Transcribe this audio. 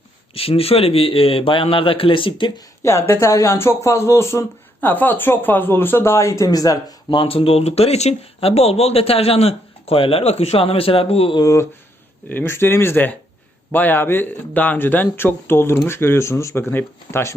Şimdi şöyle bir bayanlarda klasiktir. Ya deterjan çok fazla olsun. Ha, çok fazla olursa daha iyi temizler mantığında oldukları için bol bol deterjanı koyarlar. Bakın şu anda mesela bu müşterimiz de bayağı bir daha önceden çok doldurmuş, görüyorsunuz. Bakın hep taşmış.